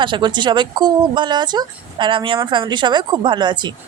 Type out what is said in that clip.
আশা করছি সবাই খুব ভালো আছো, আর আমি আমার ফ্যামিলি সবাই খুব ভালো আছি।